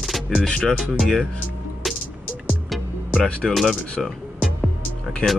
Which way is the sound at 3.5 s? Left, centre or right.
Centre.